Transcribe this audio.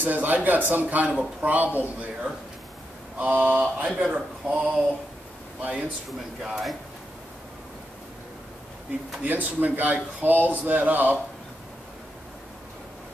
Says, I've got some kind of a problem there. I better call my instrument guy. The instrument guy calls that up.